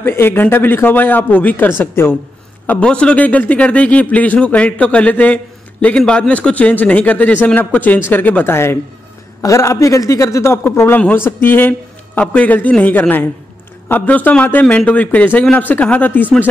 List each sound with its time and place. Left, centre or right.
0.0 s a man's voice: left
2.6 s a man's voice: centre